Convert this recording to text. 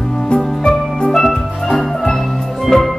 (no speech)